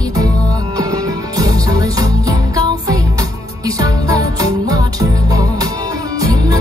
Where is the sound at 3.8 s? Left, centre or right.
Centre.